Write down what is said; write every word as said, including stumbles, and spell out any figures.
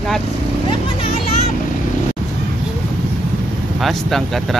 Nuts. Hastang katra.